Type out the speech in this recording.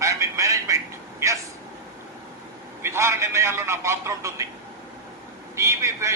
I'm in management. Yes, విధాన నిర్ణయాల్లో నా పాత్ర ఉంటుంది. TV5.